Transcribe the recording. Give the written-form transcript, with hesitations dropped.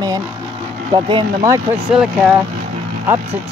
But then the microsilica up to